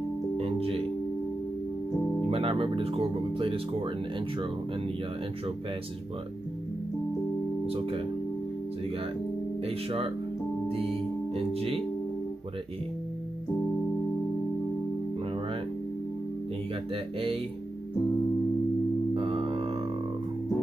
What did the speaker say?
and G. You might not remember this chord, but we play this chord in the intro passage, but it's okay. So you got A sharp, D, and G with an E. All right. Then you got that A.